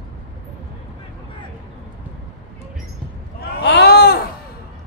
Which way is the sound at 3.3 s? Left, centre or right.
Left.